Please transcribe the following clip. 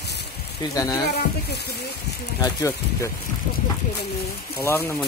Bir dənə. Yaranda götürür. Hə, götür, götür. Çox eləməyə. Onların nümunə.